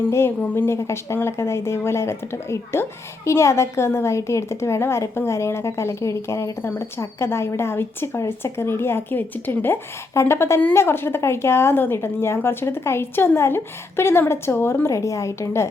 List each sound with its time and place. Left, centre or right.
0.0 s speech: left